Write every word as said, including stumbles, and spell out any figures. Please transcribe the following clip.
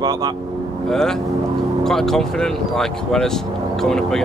About that? Uh, quite confident, like, whereas coming up against.